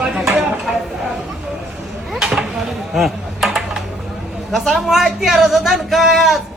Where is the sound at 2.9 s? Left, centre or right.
Centre.